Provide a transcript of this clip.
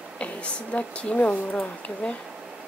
É esse daqui, meu amor, ó, quer ver?